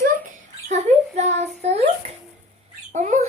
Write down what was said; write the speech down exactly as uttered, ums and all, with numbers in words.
Hafif bir hastalık ama.